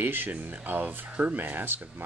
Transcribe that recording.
Of her mask, of